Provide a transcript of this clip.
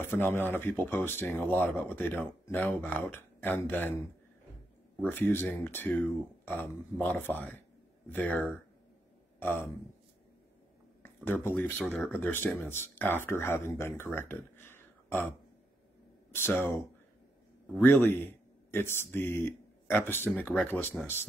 Phenomenon of people posting a lot about what they don't know about and then refusing to modify their beliefs or their statements after having been corrected. So really, it's the epistemic recklessness.